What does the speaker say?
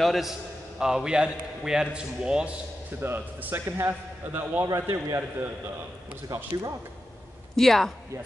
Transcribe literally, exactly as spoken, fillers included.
Notice uh, we added we added some walls to the, to the second half of that wall right there. We added the, the what's it called, sheetrock? Yeah. Yeah.